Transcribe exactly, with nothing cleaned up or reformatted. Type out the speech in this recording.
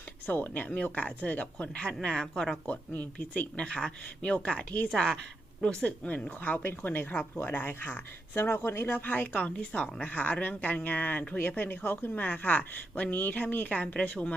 โสดเนี่ยมีโอกาสเจอกับคนธาตุน้ำกรกฎมีนพิจิกนะคะ มีโอกาสที่จะรู้สึกเหมือนเขาเป็นคนในครอบครัวได้ค่ะสำหรับคนที่เลือกไพ่กองที่สองนะคะ เรื่องการงาน Three of Pentacles ขึ้นมาค่ะ วันนี้ถ้ามีการประชุม